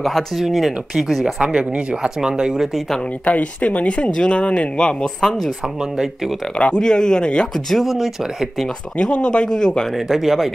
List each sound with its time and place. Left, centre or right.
0.0 s speech: centre
1.2 s speech: right
3.3 s speech: left
6.8 s speech: centre
7.5 s speech: centre
8.9 s speech: left
9.9 s speech: centre